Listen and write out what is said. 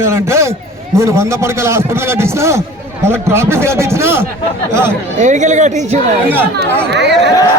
అంటే నేను 100 పడకల హాస్పిటల్ కట్టించిన, కలెక్టర్ ఆఫీస్ కట్టించిన. ఏడికెళ్ళి కట్టించిన.